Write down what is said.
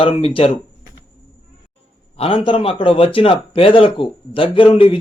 ప్రారంభించారు. అనంతరం అక్కడ వచ్చిన పేదలకు దగ్గరుండి.